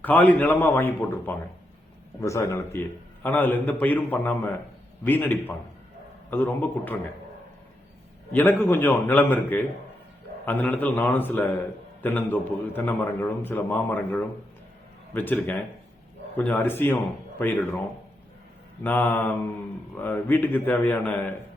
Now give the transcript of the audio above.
காலி நிலமாக வாங்கி போட்டிருப்பாங்க விவசாய நிலத்தையே. ஆனால் அதில் எந்த பயிரும் பண்ணாமல் வீணடிப்பாங்க. அது ரொம்ப குற்றங்க. எனக்கும் கொஞ்சம் நிலம் இருக்கு. அந்த நிலத்தில் நானும் சில தென்னந்தோப்பு, தென்னை மரங்களும் சில மாமரங்களும் வச்சிருக்கேன். கொஞ்சம் அரிசியும் பயிரிடுறோம். நான் வீட்டுக்கு தேவையான